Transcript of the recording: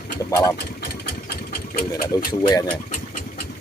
135. Đuôi này là đuôi su que nha.